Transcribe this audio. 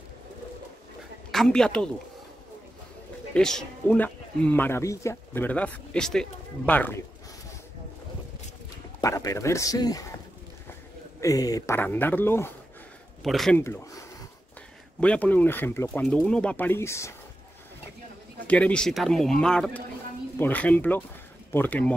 Cambia todo. Es una maravilla, de verdad, este barrio. Para perderse, para andarlo. Por ejemplo, voy a poner un ejemplo. Cuando uno va a París, quiere visitar Montmartre, por ejemplo, porque en